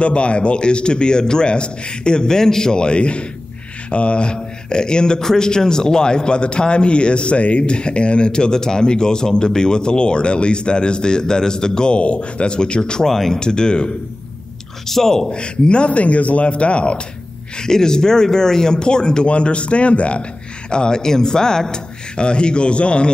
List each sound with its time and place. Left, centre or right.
0.0 s a man's voice: left; by 2.8 s centre
2.8 s a man's voice: left
11.9 s a man's voice: left
13.0 s a man's voice: centre
13.4 s a man's voice: left
14.9 s a man's voice: centre
15.3 s a man's voice: left
15.9 s speech: left
17.6 s a man's voice: left
19.2 s a man's voice: left
20.7 s a man's voice: left